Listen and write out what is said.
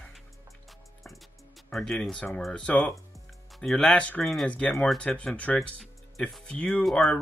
Are getting somewhere. So your last screen is get more tips and tricks. If you are